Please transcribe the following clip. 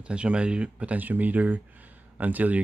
potentiometer until you